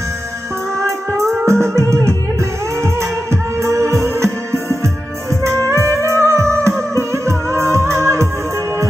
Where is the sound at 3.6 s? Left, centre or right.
Right.